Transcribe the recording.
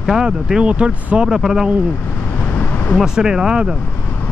Tem um motor de sobra para dar uma acelerada.